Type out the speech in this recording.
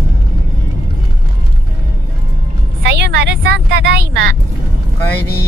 さゆまるさんただいま。おかえり。